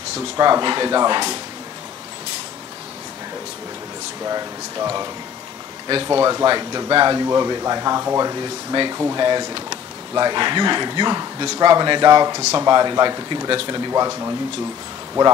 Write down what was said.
Subscribe what that dog is. Best way to describe this dog. As far as like the value of it, like how hard it is to make, who has it. Like if you describing that dog to somebody, like the people that's finna be watching on YouTube, what